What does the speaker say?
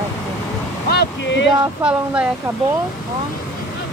O que tava falando aí acabou?